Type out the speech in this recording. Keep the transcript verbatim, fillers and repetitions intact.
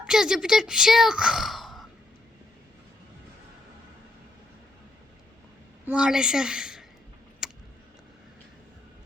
Yapacağız, yapacak bir şey yok. Maalesef.